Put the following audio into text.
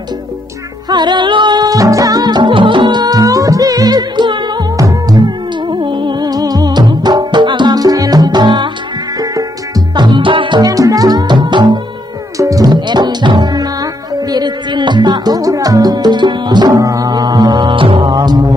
Harelung jangkung di gunung, alam endah tambah endah, endahna diri cinta orang.